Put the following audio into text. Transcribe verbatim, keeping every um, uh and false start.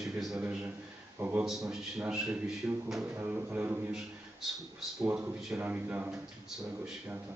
Ciebie zależy owocność naszych wysiłków, ale, ale również współodkupicielami dla całego świata.